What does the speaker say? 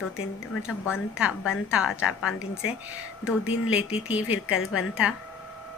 2-3 मतलब बंद था 4-5 दिन से, 2 दिन लेती थी, फिर कल बंद था।